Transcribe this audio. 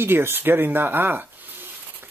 Tedious getting that out.